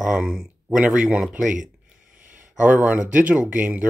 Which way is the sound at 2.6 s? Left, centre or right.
Right.